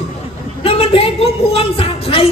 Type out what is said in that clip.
นั่นมันเพลงพุ่มพวงสั่งใคร